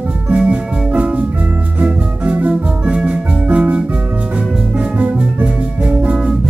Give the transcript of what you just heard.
(no speech)